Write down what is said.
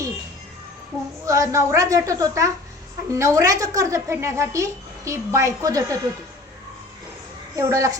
नवरा झटत होता आणि नवऱ्याचं कर्ज फेडण्यासाठी ती बायको झटत होती. एवढं लक्षात.